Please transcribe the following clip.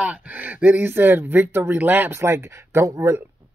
Then he said victory laps, like, don't.